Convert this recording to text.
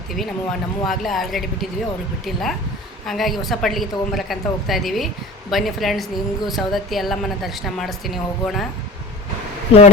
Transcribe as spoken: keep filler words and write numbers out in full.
ನಮ್ಮ ನಮ್ಮ ಆಗಲೇ ಆಲ್ರೆಡಿ ಬಿಟ್ಟಿದ್ವಿ, ಅವ್ರಿಗೆ ಬಿಟ್ಟಿಲ್ಲ. ಹಾಗಾಗಿ ಹೊಸ ಪಡ್ಲಿಗೆ ತೊಗೊಂಬರಕ್ಕಂತ ಹೋಗ್ತಾ ಇದ್ದೀವಿ. ಬನ್ನಿ ಫ್ರೆಂಡ್ಸ್, ನಿಮಗೂ ಸವದತ್ತಿ ಎಲ್ಲಮ್ಮನ ದರ್ಶನ ಮಾಡಿಸ್ತೀನಿ, ಹೋಗೋಣ ನೋಡಿ.